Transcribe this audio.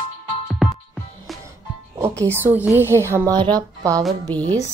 Okay, सो ये है हमारा पावर बेस।